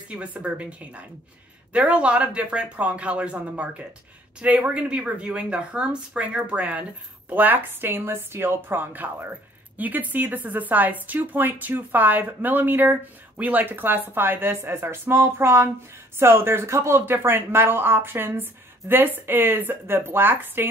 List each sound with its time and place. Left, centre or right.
0.1 s a woman's voice: centre